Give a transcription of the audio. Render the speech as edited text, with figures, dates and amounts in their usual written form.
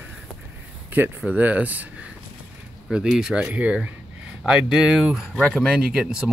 Kit for this, for these right here. I do recommend you getting some